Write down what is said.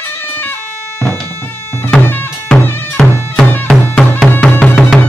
(no speech)